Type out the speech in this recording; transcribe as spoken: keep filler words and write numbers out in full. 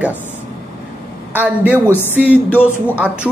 And they will see those who are truly.